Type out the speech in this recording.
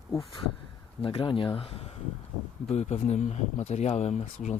Ów nagrania były pewnym materiałem służącym.